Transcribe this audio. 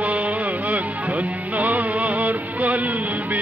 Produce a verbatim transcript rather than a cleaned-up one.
النار قلبي.